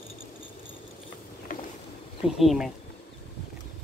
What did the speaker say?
Hihi mày.